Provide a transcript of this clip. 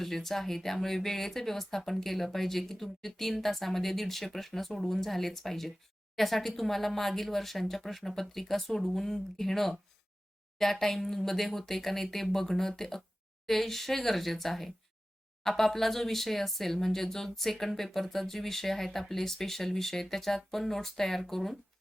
गरजेचं आहे. त्यामुळे वेळेचं व्यवस्थापन केलं पाहिजे, की तुमचे 3 तासामध्ये 150 प्रश्न सोडवून झालेच पाहिजेत. त्यासाठी तुम्हाला मागील वर्षांच्या प्रश्नपत्रिका सोडवून घेणं, त्या टाईममध्ये होते का नाही ते बघणं, ते अतिशय गरजेचं आहे. आपापला जो विषय असेल, म्हणजे जो सेकंड पेपरचा जे विषय आहेत आपले स्पेशल विषय, त्याच्यात पण नोट्स तयार करून.